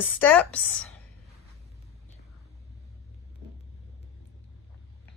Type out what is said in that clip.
Steps.